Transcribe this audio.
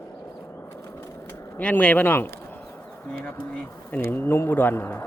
งานเมื่อยป่ะน้อง นี่ครับนี่ อันนี้นุ่มอุดรเหรอ